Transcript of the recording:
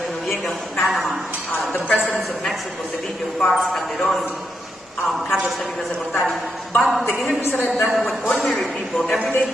Noriega from Panama, the presidents of Mexico, Zedillo, Fox, Calderon, Carlos Salinas de Gortari. But the interviews that I've done with ordinary people, everyday